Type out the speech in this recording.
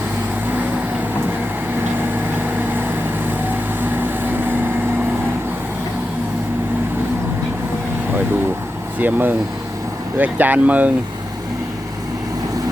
คอยดูเสี่ยเมิง หรืออาจารย์เมิง